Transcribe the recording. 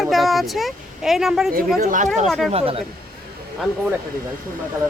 দেওয়া আছে, এই নাম্বারে যোগাযোগ করে অর্ডার করবেন। আনকমন একটা ডিজাইন, সুরমা কালার।